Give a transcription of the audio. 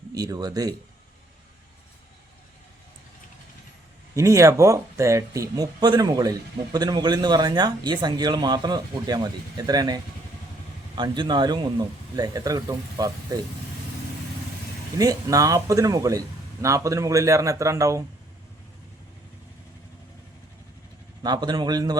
20. ഇനി എബോ 30, 30-ന് മുകളിൽ. 30-ന് മുകളിൽ എന്ന് പറഞ്ഞു കഴിഞ്ഞാൽ ഈ സംഖ്യകൾ മാത്രം കൂട്ടിയാൽ മതി. എത്രയാണ്? 5 4 1 അല്ലേ? എത്ര കിട്ടും? 10. ഇനി 40-ന് മുകളിൽ. 40-ന് മുകളിൽ പറഞ്ഞാൽ എത്ര ഉണ്ടാവും? 40-ന് മുകളിൽ എന്ന്.